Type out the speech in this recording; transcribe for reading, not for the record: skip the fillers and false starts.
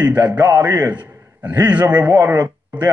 That God is, and he's a rewarder of them.